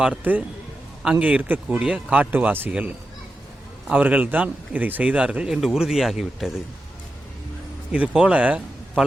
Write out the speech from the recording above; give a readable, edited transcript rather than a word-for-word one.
பார்த்து அங்கே இருக்கக்கூடிய காட்டுவாசிகள் அவர்கள்தான் இதை செய்தார்கள் என்று உறுதியாகிவிட்டது. இதுபோல பல.